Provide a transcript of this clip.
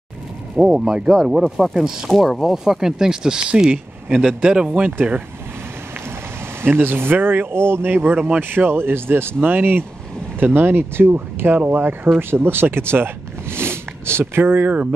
Oh my God, what a fucking score of all fucking things to see in the dead of winter in this very old neighborhood of Montreal is this 90 to 92 Cadillac hearse. It looks like it's a Superior or